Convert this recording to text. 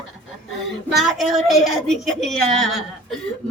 మాకెవరయ్యా దిక్కయ్యా?